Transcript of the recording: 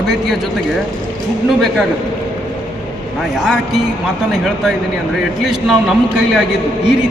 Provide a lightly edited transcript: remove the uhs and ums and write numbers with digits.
ತರಬೇತಿಯ ಜೊತೆಗೆ ಫುಡ್ನೂ ಬೇಕಾಗುತ್ತೆ. ನಾ ಯಾಕೆ ಈ ಮಾತನ್ನು ಹೇಳ್ತಾ ಇದ್ದೀನಿ ಅಂದರೆ, ಅಟ್ಲೀಸ್ಟ್ ನಾವು ನಮ್ಮ ಕೈಲಿ ಆಗಿದ್ದು ಈ ರೀತಿ.